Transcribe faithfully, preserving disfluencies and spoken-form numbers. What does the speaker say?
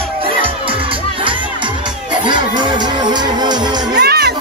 Hey, hey, hey, hey, hey, hey.